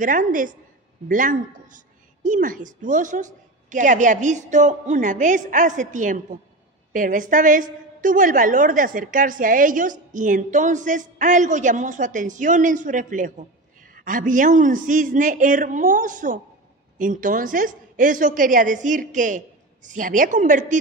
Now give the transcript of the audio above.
Grandes, blancos y majestuosos que había visto una vez hace tiempo. Pero esta vez tuvo el valor de acercarse a ellos y entonces algo llamó su atención en su reflejo. Había un cisne hermoso. Entonces, eso quería decir que se había convertido.